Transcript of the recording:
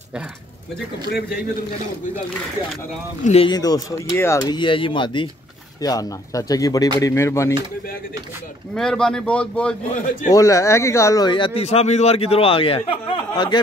बच्चे कपड़े बचाई, मैं तेन कहना, होर कोई गल नहीं, ध्यान नाल आराम। ले जी दोस्तों, ये आ गई है जी मादी। ध्यान ना चाचा की बड़ी बड़ी मेहरबानी। मेहरबानी बहुत बहुत जी। ओ ले, ਇਹ ਕੀ ਗੱਲ ਹੋਈ? ਇਹ ਤੀਸਰਾ ਉਮੀਦਵਾਰ ਕਿੱਧਰੋਂ ਆ ਗਿਆ ਅੱਗੇ?